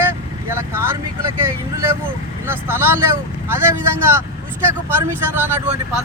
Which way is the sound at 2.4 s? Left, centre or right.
Centre.